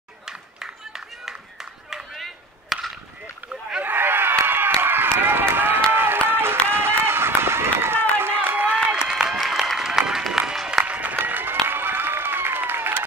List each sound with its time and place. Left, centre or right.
0.2 s a sound: centre
2.7 s chop: centre
3.8 s run: right
6.2 s music: right
6.7 s run: right
8.2 s run: right
8.7 s applause: centre
10.3 s music: centre
10.9 s applause: right